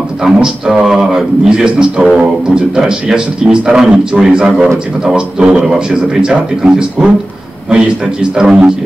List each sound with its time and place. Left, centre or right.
0.2 s speech: centre